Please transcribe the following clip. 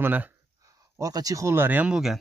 Mana orqa chexollari ham bo'lgan.